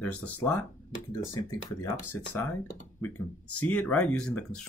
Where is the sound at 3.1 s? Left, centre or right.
Left.